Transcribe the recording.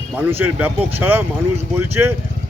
মানুষের ব্যাপক সাড়া, মানুষ বলছে।